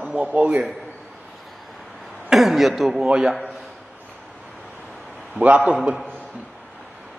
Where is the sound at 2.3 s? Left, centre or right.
Centre.